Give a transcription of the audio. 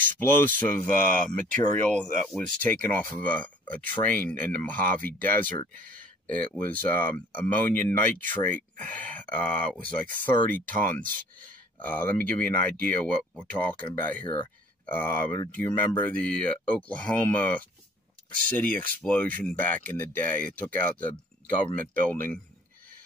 Explosive material that was taken off of a train in the Mojave Desert. It was ammonium nitrate. It was like 30 tons. Let me give you an idea what we're talking about here. Do you remember the Oklahoma City explosion back in the day? It took out the government building.